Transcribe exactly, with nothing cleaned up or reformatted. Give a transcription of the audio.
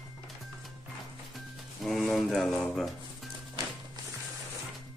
Ondan da əlavə.